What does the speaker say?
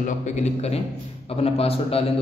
Unlock पे click करें, अपना पासवर्ड डालें।